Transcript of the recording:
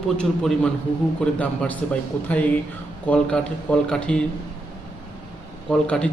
প্রচুর পরিমাণ হু হু করে দাম বাড়ছে ভাই। কোথায় কলকাঠি।